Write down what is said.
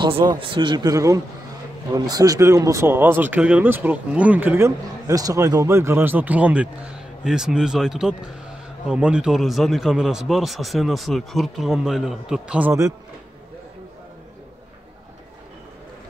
Таза, свежий перегон. Свежий перегон болсо, азыр келген эмес, бирок мурун келген, эч жака айдалбай гаражда турган дейт. Ээсинин өзү айтып атат. Монитору, задний камерасы бар, состояниясы көрүп тургандай эле өтө таза дейт.